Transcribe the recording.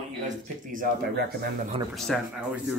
You guys to pick these up. I recommend them 100%. I always do.